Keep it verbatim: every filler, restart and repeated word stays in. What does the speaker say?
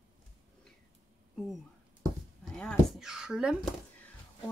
Uh, naja, ist nicht schlimm.